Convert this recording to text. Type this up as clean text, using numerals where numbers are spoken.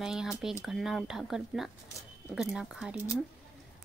मैं यहाँ पे एक गन्ना उठाकर अपना गन्ना खा रही हूँ।